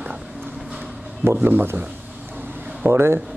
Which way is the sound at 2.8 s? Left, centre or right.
Right.